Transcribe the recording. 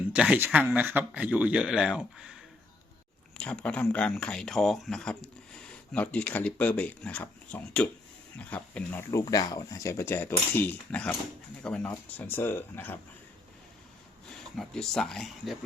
ใจช่างนะครับ อายุเยอะแล้ว ครับก็ทำการไข torque นะครับ น็อตยึดคาลิปเปอร์เบรกนะครับ2จุดนะครับ เป็นน็อตรูปดาวนะใช้ประแจตัว T นะครับนี่ก็เป็นน็อตเซนเซอร์นะครับ น็อตยึดสายเรียบ